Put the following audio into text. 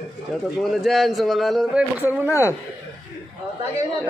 Shoutout muna dyan sa mga ano. Pre, buksan mo na. Oh, tagay na.